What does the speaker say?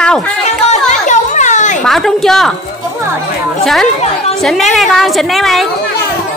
Đâu? Bảo trúng chưa? Xịn, xịn ném đi con, xịn ném đi.